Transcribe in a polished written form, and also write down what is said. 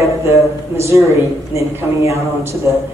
Of the Missouri, and then coming out onto the